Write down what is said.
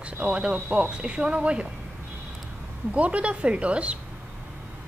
Or the box is shown over here. Go to the filters.